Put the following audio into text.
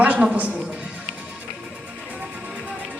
Уважно послухати.